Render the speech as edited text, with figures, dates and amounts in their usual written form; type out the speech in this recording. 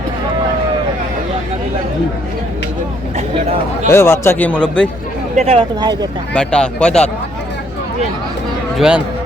এ বাচ্চা কি মুরব্বী? বেটা ভাই, বেটা। বেটা। কয় দাঁত? জোয়ান।